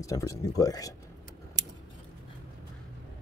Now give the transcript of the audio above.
It's time for some new pliers.